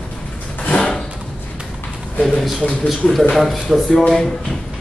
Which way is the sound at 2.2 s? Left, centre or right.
Centre.